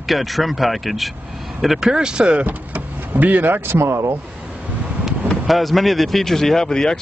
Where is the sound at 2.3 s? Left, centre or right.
Right.